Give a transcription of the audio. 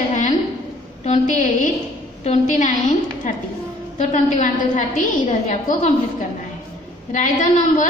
7, 28, 29, 30। तो 21 to 30 इधर भी आपको कंप्लीट करना है। Write the number.